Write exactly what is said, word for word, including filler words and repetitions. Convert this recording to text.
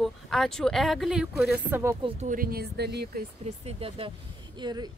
Ačiū Eglei, kuri savo kultūriniais dalykais prisideda. Ir.